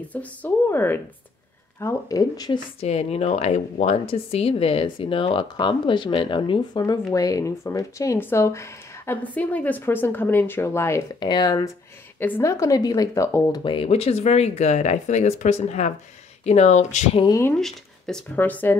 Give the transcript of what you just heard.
Ace of Swords. How interesting. You know, I want to see this, you know, accomplishment, a new form of way, a new form of change. So I'm seeing like this person coming into your life, and it's not going to be like the old way, which is very good. I feel like this person have, you know, changed. This person